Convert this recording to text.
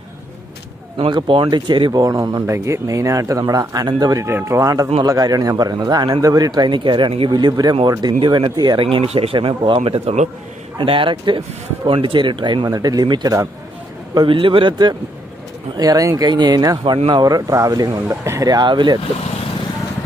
നമുക്ക് പോണ്ടിച്ചേരി പോകണമെന്നുണ്ടെങ്കിൽ മെയിനായിട്ട് നമ്മുടെ അനന്തപുരി ട്രെയിൻ, ട്രിവാൻഡ്രത്ത് നിന്നുള്ള കാര്യമാണ് ഞാൻ പറയുന്നത്. അനന്തപുരി ട്രെയിനിൽ കയറുകയാണെങ്കിൽ വില്ലുപുരം ഓർ ഡിണ്ടിവനത്തിൽ ഇറങ്ങിയതിന് ശേഷമേ പോകാൻ പറ്റത്തുള്ളൂ. ഡയറക്റ്റ് പോണ്ടിച്ചേരി ട്രെയിൻ വന്നിട്ട് ലിമിറ്റഡാണ്. അപ്പോൾ വില്ലുപുരത്ത് ഇറങ്ങിക്കഴിഞ്ഞ് കഴിഞ്ഞാൽ 1 അവർ ട്രാവലിംഗ് ഉണ്ട്, രാവിലെ എത്തും.